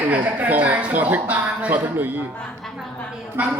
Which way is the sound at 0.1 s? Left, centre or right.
Right.